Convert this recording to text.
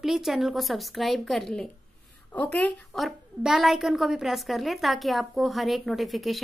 Please channel को subscribe कर ले, ओके, और बेल आइकन को भी प्रेस कर ले ताकि आपको हर एक नोटिफिकेशन।